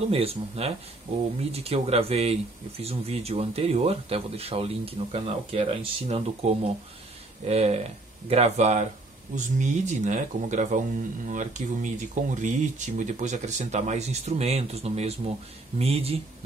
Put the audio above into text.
Mesmo, né? O MIDI que eu gravei, eu fiz um vídeo anterior, até vou deixar o link no canal, que era ensinando como gravar os MIDI, né? Como gravar um arquivo MIDI com ritmo e depois acrescentar mais instrumentos no mesmo MIDI.